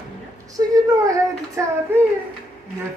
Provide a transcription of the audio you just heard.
So you know I had to tap in.